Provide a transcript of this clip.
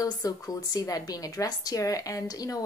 So cool to see that being addressed here. And you know